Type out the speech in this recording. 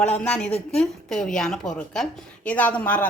அவ்வளவுதான் இதுக்கு தேவையான பொருட்கள். ஏதாவது.